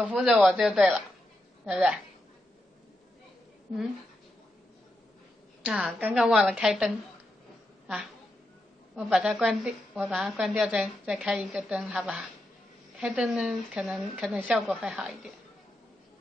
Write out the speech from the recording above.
扶着我就对了，对不对？嗯。啊，刚刚忘了开灯，啊，我把它关掉，再开一个灯，好吧？开灯呢，可能效果会好一点。